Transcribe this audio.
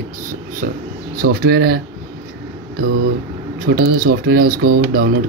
Software है, तो छोटा सा सॉफ्टवेयर है, उसको डाउनलोड।